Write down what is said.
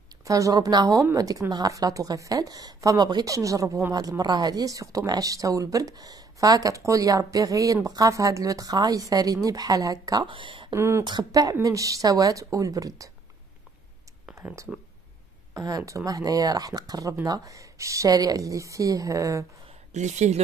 فجربناهم ديك النهار في la Tour Eiffel، فما بغيتش نجربهم هاد المرة هذه، surtout مع الشتاء والبرد. فكتقول يا ربي غير نبقى في هاد le train يساريني بحال هكا، نتخبع من الشتاوات والبرد. هانتوما هنايا راح قربنا الشارع اللي فيه.